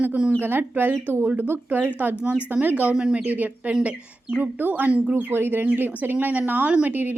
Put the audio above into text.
நூல்களை 12th old book, 12th advance Tamil, government material ரெண்டு, group 2 and group 4, இது ரெண்டுலேயும், சரிங்களா? இந்த நாலு மெட்டீரியல்.